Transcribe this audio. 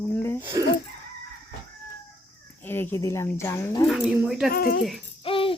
রেখে দিলাম জানলা। আমি ওইটার থেকে।